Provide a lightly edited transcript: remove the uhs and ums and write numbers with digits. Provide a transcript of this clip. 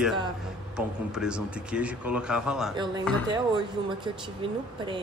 Pão com presunto e queijo e colocava lá. Eu lembro até hoje uma que eu tive no pré.